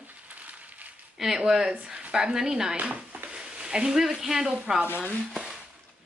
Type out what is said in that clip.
And it was $5.99. I think we have a candle problem.